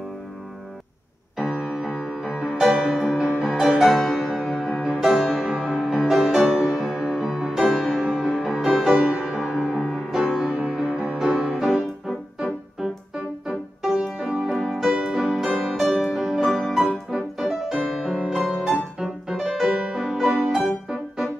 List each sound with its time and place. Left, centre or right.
1.5 s music: centre
7.6 s music: centre
8.0 s music: centre
8.9 s music: centre
9.8 s music: centre
10.5 s music: centre
12.4 s music: centre
19.7 s music: centre